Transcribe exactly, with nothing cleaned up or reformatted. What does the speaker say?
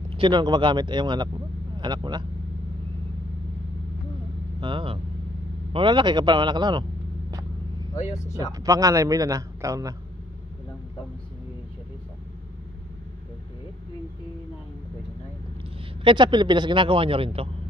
Sino ang gumagamit? Ay, yung anak mo? Anak mo na? Ah. Malalaki ka pa ng anak na, no? Oh, yung si Shaq. Panganay mo ilan na? Taon na. Ilang taon na si Sherissa? twenty-eight? twenty-nine. twenty-nine. Kahit sa Pilipinas, ginagawa niyo rin to.